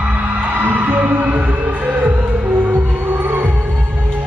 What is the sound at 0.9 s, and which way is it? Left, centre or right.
Music, right.